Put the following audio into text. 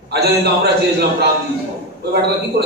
আজাদি তো আমরা চেয়েছিলাম, প্রাণ দিয়েছি। ওই ব্যাটারা কি করে?